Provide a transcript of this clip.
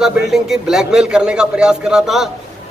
Building की blackmail करने का प्रयास कर रहा था।